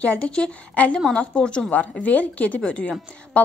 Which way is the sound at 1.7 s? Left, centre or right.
Left.